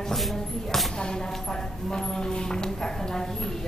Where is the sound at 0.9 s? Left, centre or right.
Centre.